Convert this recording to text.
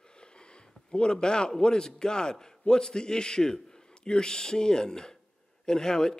What about? What is God? What's the issue? Your sin and how it